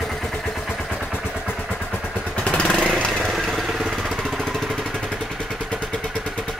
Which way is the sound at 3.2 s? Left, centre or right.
Centre.